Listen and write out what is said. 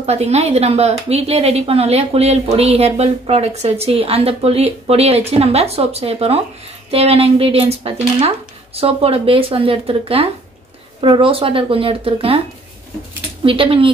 பார்த்திங்கன்னா இது நம்ம வீட்டிலே ரெடி பண்ணோம் இல்லையா, குளியல் பொடி, ஹெர்பல் ப்ராடக்ட்ஸ் வச்சு அந்த பொடியை வச்சு நம்ம சோப் செய்ய போகிறோம். தேவையான இன்க்ரீடியன்ட்ஸ் பார்த்திங்கன்னா சோப்போட பேஸ் வந்து எடுத்திருக்கேன், அப்புறம் ரோஸ் வாட்டர் கொஞ்சம் எடுத்திருக்கேன், விட்டமின் இ.